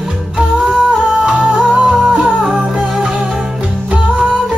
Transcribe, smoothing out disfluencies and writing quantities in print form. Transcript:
Amen.